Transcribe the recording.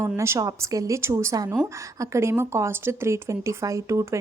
ఉన్న షాప్స్కి వెళ్ళి చూశాను. అక్కడేమో కాస్ట్ 325, 220.